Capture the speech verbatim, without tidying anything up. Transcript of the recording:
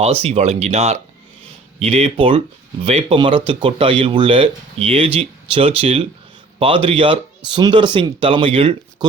ஆசி வழங்கினார். இதேபோல் வேப்பமரத்து கொட்டாயில் உள்ள ஏஜி சர்ச்சில் பாதிரியார் சுந்தர் சிங் தலைமையில்.